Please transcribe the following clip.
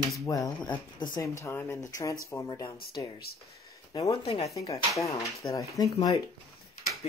As well at the same time, and the transformer downstairs. Now, one thing I think I found that I think might be